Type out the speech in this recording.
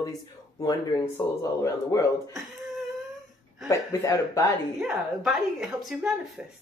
These wandering souls all around the world, but without a body. Yeah, a body helps you manifest.